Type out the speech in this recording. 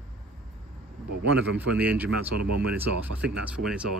Well, one of them for when the engine mount's on and one when it's off. I think that's for when it's on.